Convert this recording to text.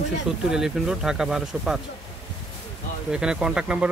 370 elephant road, Dhaka 1205। তো এখানে contact number.